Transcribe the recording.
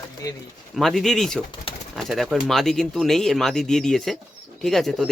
দিয়ে দিয়েছি। মাদি দিয়ে দিয়েছো? আচ্ছা দেখো, এর মাদি কিন্তু নেই, এর মাদি দিয়ে দিয়েছে, ঠিক আছে। তো।